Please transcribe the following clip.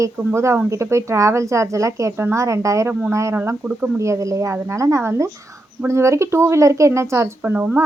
கேட்கும்போது அவங்ககிட்ட போய் ட்ராவல் சார்ஜெல்லாம் கேட்டோன்னா 2000 3000லாம் கொடுக்க முடியாது இல்லையா? அதனால் நான் வந்து முடிஞ்ச வரைக்கும் டூ வீலருக்கு என்ன சார்ஜ் பண்ணுவோமோ.